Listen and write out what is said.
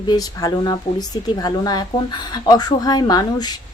পরিবেশ ভালো না, পরিস্থিতি ভালো না, এখন অসহায় মানুষ।